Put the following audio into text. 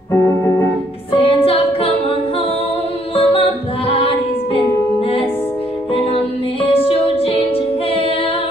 'Cause since I've come on home, well, my body's been a mess, and I miss your ginger hair.